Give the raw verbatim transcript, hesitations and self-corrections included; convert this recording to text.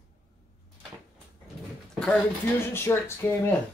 Carbon Fusion shirts came in.